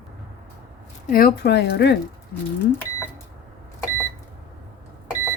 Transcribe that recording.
에어프라이어를.